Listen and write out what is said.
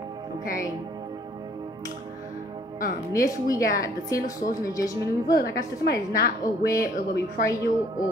Okay. Next we got the Ten of Swords and the Judgment in reverse. Like I said, somebody's not aware of a betrayal.